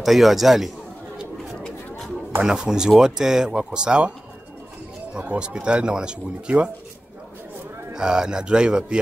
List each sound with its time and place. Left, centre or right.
0.0 s a man's voice: centre
2.4 s speech: centre
5.2 s speech: right
7.9 s speech: centre